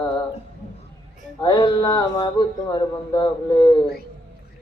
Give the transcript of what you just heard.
আয় আল্লাহ মাবুদ, তোমার বান্দা হলে।